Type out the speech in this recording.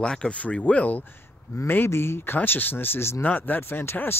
Lack of free will, maybe consciousness is not that fantastic.